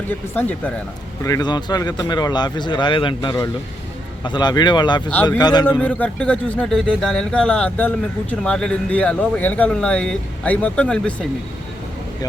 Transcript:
చెప్పిస్తా అని చెప్పారు ఆయన. ఇప్పుడు 2 సంవత్సరాల క్రితం మీరు వాళ్ళ ఆఫీస్కి రాలేదంటున్నారు వాళ్ళు. అసలు ఆ వీడియో వాళ్ళ ఆఫీస్లో ఆ వీడియోలో కాదంటున్నారు. మీరు కరెక్ట్గా చూసినట్టయితే దాని వెనకాల అద్దాలు మేము కూర్చుని మాట్లాడింది, ఆ లోపల వెనకాల ఉన్నాయి, అవి మొత్తం కనిపిస్తాయి మీకు.